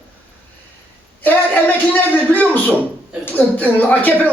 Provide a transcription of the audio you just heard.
Eğer emekli nedir biliyor musun? Evet. AKP.